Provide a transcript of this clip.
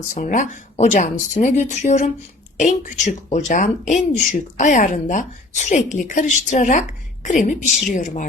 Sonra ocağın üstüne götürüyorum. En küçük ocağın en düşük ayarında sürekli karıştırarak kremi pişiriyorum.